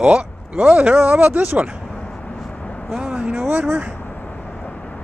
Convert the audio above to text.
Oh, well, here, how about this one? Well, you know what? We're